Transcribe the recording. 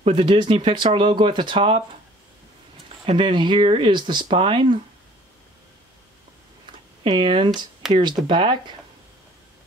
With the Disney Pixar logo at the top. And then here is the spine. And here's the back.